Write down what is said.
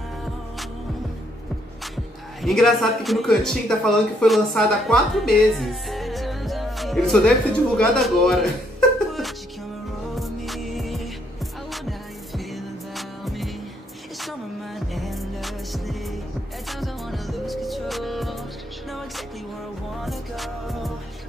Engraçado que aqui no cantinho tá falando que foi lançado há 4 meses. Ele só deve ter divulgado agora.